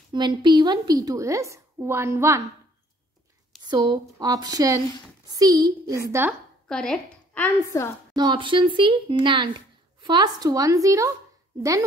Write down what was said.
When P1, P2 is 1, 1. So option C is the correct answer. Now option C, NAND. First 1, 0, then